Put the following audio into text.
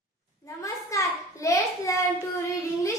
नमस्कार. Let's learn to read English.